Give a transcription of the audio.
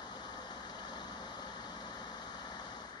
(no speech)